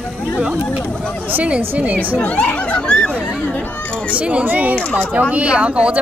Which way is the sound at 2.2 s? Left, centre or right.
Left.